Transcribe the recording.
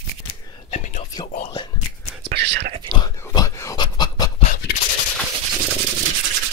Let me know if you're all in. Special shout out if you want. What.